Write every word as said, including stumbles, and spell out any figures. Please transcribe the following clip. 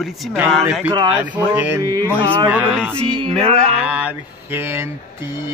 Can you repeat? Argentina. Argentina.